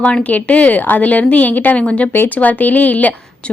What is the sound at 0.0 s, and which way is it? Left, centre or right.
A woman's voice, left.